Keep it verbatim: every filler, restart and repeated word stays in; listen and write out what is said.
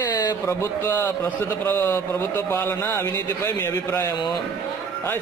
ప్రభుత్వ ప్రస్తుత ప్ర- ప్రభుత్వ పాలన అవినీతిపై మీ అభిప్రాయము? ఆ,